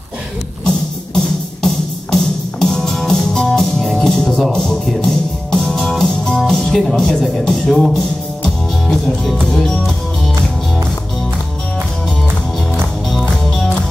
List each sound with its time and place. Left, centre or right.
0.7 s music: centre
4.5 s speech: centre
4.8 s music: centre
6.5 s speech: centre
8.8 s music: centre